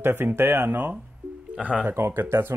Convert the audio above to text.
Te fintea, ¿no? O sea, como que te hace